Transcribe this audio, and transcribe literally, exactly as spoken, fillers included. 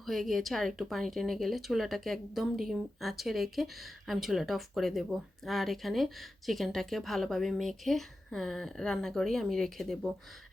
হয়ে গিয়েছে, আর একটু পানি টেনে গেলে চুলাটাকে একদম ডিম আছে রেখে আমি চুলাটা অফ করে দেব। আর এখানে চিকেনটাকে ভালোভাবে মেখে রান্না করেই আমি রেখে দেব।